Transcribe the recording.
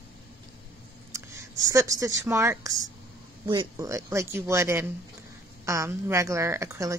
Slip stitch marks with like you would in regular acrylic.